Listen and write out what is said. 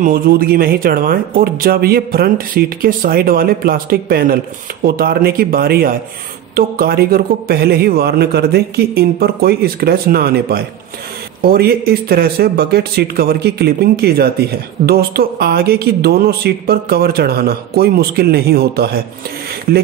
मौजूदगी में ही चढ़वाएं। और जब ये फ्रंट सीट के साइड वाले प्लास्टिक पैनल उतारने की बारी आए तो कारीगर को पहले ही वार्न कर दें कि इन पर कोई स्क्रैच ना आने पाए। और ये इस तरह से bucket seat cover की क्लिपिंग की जाती है। दोस्तों, आगे की दोनों सीट पर कवर चढ़ाना कोई मुश्किल नहीं होता है, लेकिन।